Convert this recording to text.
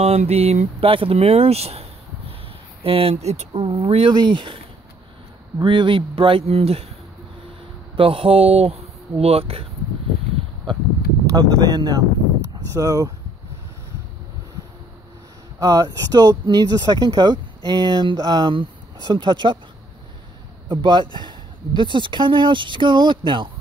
On the back of the mirrors, and it really, really brightened the whole look of the van now. So still needs a second coat and some touch-up, but this is kind of how she's going to look now.